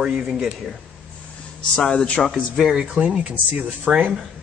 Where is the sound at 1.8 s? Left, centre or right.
Centre.